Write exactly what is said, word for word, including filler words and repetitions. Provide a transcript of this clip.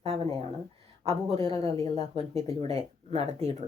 പ്രസ്താവനയാണ് അബൂ ഹുറൈറ റളിയല്ലാഹു അൻഹു ഇതിലൂടെ നടത്തിയിട്ടുള്ളത്.